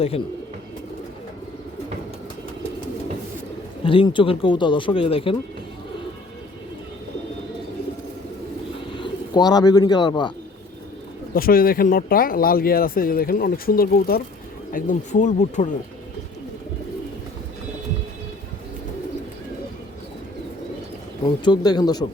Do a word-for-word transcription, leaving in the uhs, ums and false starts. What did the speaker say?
দেখেন রিং চোখের কবুতর দর্শক, এই যে দেখেন কড়া বেগুনি কালার পা। দর্শক এই দেখেন নটটা লাল গিয়ার আছে, এই যে দেখেন অনেক সুন্দর কবুতর, একদম ফুল বুট ঠোঁটের। এবং চোখ দেখেন দর্শক।